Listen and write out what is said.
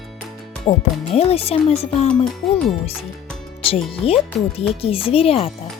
Опинилися ми з вами у лузі. Чи є тут якісь звірята?